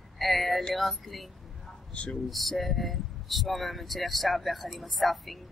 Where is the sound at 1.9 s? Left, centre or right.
Left.